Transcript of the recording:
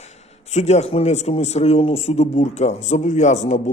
Суддя Хмельницького міськрайонного суду Бурка зобов'язана була.